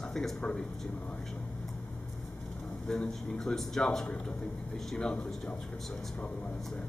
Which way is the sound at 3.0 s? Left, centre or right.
Centre.